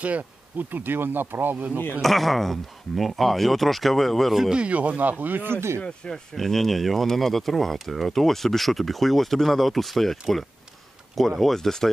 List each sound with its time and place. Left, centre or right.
0.0 s bee: right
2.0 s speech: centre
4.5 s bee: right
5.8 s speech: centre
6.3 s speech: centre
11.1 s speech: centre